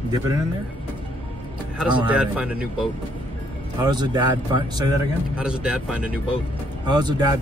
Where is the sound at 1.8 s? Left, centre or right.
Centre.